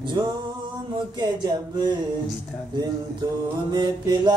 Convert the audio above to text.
झूम के जब तूने पिला।